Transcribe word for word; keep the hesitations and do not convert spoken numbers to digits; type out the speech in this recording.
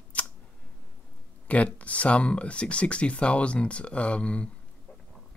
get some sixty thousand um,